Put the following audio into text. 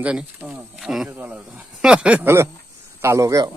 हुन्छ नि। कालो क्या।